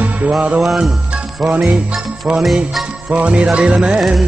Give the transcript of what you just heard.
You are the one for me, for me, formidable man.